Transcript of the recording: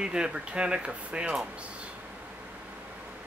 To Britannica Films.